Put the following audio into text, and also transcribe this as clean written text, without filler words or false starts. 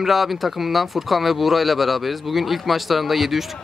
Emre abinin takımından Furkan ve Buğra ile beraberiz. Bugün ilk maçlarında 7-3'lük.